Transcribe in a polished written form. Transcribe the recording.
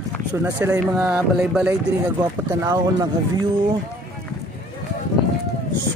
So na sila yung mga balay-balay diri nga gwapo tan-awon, mga view.